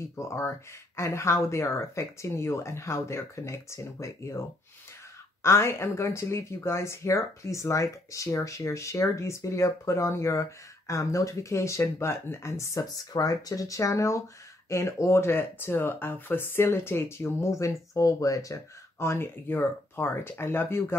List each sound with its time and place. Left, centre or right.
0.1 s speech: left